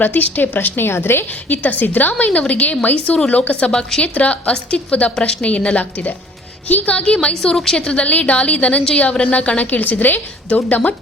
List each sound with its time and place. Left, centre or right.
0.0 s a woman's voice: left
0.9 s a woman's voice: left
1.5 s a woman's voice: left
3.7 s a woman's voice: centre
4.0 s a woman's voice: left
7.5 s a woman's voice: centre
7.8 s a woman's voice: left